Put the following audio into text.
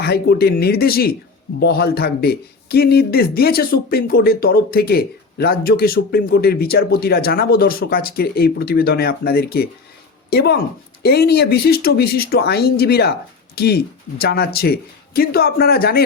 হাইকোর্টের নির্দেশই বহাল থাকবে। কি নির্দেশ দিয়েছে সুপ্রিম কোর্টের তরফ থেকে রাজ্যকে সুপ্রিম কোর্টের বিচারপতিরা, জানাবো দর্শক আজকের এই প্রতিবেদনে আপনাদেরকে। এবং এই নিয়ে বিশিষ্ট বিশিষ্ট আইনজীবীরা কি জানাচ্ছে। কিন্তু আপনারা জানেন।